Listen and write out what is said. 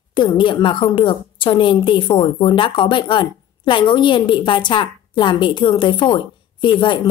Tưởng niệm mà không được, cho nên tỳ phổi vốn đã có bệnh ẩn, lại ngẫu nhiên bị va chạm, làm bị thương tới phổi, vì vậy.